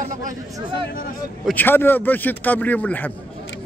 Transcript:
وشحال باش يتقام اليوم اللحم؟